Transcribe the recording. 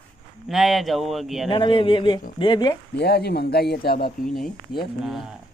ના યાર, જવું હોય ઘેર. ના ના, બે બે બે બે બે. બે હજી મંગાઈએ, ચા બા પીવી નહીં એ થોડી. ના.